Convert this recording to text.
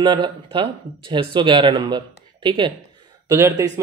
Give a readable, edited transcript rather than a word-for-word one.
था? 611 नंबर। ठीक है, 2023 में।